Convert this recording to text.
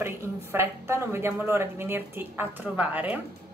In fretta, non vediamo l'ora di venirti a trovare.